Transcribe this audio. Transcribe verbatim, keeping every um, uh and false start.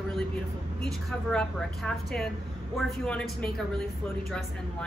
A really beautiful beach cover up or a caftan, or if you wanted to make a really floaty dress and line.